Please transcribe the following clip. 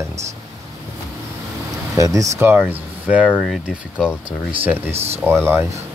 Yeah, this car is very difficult to reset this oil life.